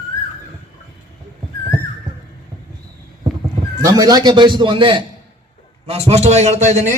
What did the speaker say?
ನಮ್ಮ ಇಲಾಖೆ ಬಯಸುದು ಒಂದೇ, ನಾನು ಸ್ಪಷ್ಟವಾಗಿ ಹೇಳ್ತಾ ಇದ್ದೀನಿ.